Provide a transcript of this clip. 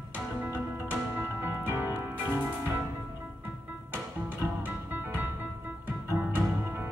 (no speech)